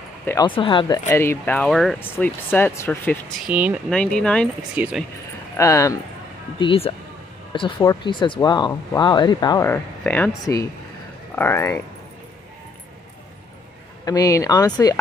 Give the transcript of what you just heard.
They also have the Eddie Bauer sleep sets for $15.99. Excuse me. These, it's a 4-piece as well. Wow, Eddie Bauer, fancy. All right. I mean, honestly,